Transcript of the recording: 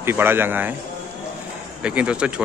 बड़ा जगह है, लेकिन दोस्तों।